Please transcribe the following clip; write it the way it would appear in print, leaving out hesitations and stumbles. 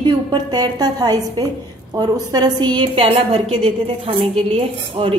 भी ऊपर तैरता था इस पे, और उस तरह से ये प्याला भर के देते थे खाने के लिए। और